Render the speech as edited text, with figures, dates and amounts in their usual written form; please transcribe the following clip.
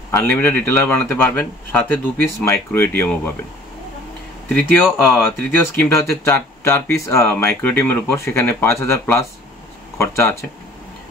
Unlimited retailer বানাতে পারবেন, সাথে 2 পিস মাইক্রো এটিএমও পাবেন। তৃতীয় স্কিমটা হচ্ছে 4 পিস মাইক্রো এটিএমের উপর, সেখানে 5000 প্লাস খরচা আছে।